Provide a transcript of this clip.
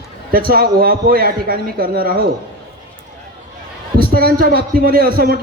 त्याचा उहापोह या ठिकाणी मी करणार आहोत. पुस्तकांच्या बाबतीमध्ये असं म्हटलं.